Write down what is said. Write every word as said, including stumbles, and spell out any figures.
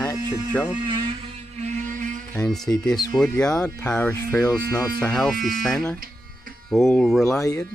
Hatchet job. Can see this woodyard, Parish Fields Not So Healthy Centre, all related.